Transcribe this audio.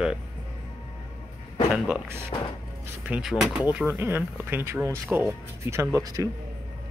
That 10 bucks. So paint your own cauldron and a paint your own skull. See, 10 bucks too?